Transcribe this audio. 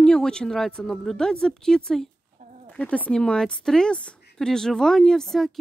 Мне очень нравится наблюдать за птицей. Это снимает стресс, переживания всякие.